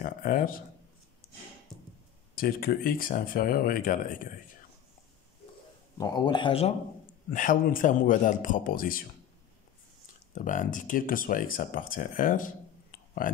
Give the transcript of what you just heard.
R tel que x inférieur ou égal à y. Donc أول حاجة نحاولوا نفهموا بعد هاد ال proposition. دابا عندي quel que soit x appartient R.